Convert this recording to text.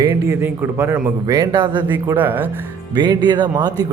வேண்டியதையும் கொடுப்பாரு, நமக்கு வேண்டாததை கூட வேண்டியதை மாற்றி.